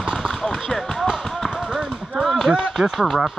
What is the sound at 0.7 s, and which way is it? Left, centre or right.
Speech, centre.